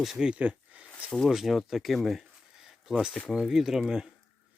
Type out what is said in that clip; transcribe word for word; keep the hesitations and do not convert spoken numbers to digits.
Вийти з положення от такими пластиковими відрами.